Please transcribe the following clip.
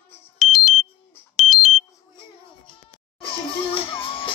To do.